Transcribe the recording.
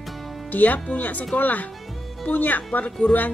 Dia punya sekolah, punya perguruan.